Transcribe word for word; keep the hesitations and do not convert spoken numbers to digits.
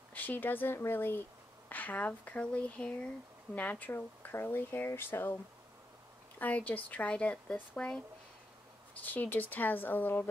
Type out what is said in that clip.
She doesn't really have curly hair, natural curly hair, so I just tried it this way. She just has a little bit.